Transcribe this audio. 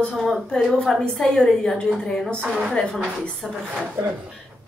Devo farmi 6 ore di viaggio in treno, sono un telefono fissa, perfetto.